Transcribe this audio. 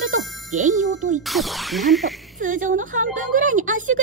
ると、現用といってもなんと通常の半分ぐらいに圧縮。